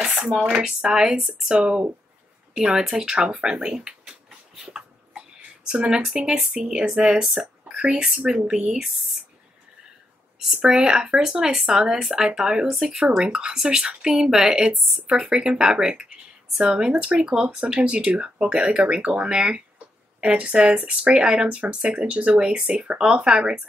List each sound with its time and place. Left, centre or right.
0.4 s a woman's voice: centre
1.6 s speech: right
2.5 s speech: centre
3.6 s a sound: centre
5.7 s a woman's voice: right
10.6 s a woman's voice: centre
19.2 s a woman's voice: right